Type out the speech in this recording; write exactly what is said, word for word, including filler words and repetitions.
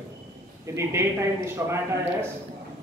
In the daytime, the stomata is.